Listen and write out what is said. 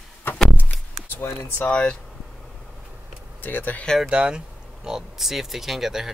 Just went inside to get their hair done. Well, see if they can get their hair.